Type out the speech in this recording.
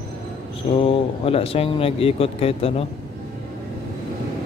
So wala siyang nag-ikot kahit ano.